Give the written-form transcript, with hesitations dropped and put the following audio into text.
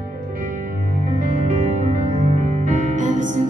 Ever since.